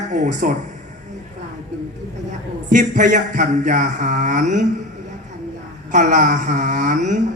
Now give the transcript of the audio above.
โอสถ ให้กลายเป็นทิพยโอสถ ทิพยธัญญาหาร ทิพยธัญญา พลาหาร